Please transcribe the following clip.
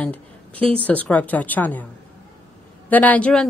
And please subscribe to our channel. The Nigerian